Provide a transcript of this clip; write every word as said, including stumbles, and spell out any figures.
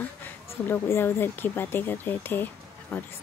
सब लोग इधर उधर की बातें कर रहे थे और।